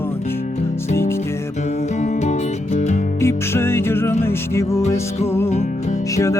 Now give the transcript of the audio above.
Zniknie ból i przyjdziesz w myśli błysku. Siedem.